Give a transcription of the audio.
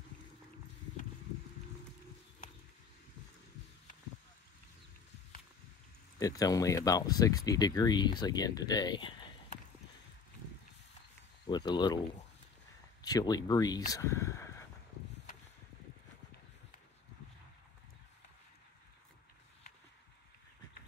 It's only about 60 degrees again today, with a little chilly breeze.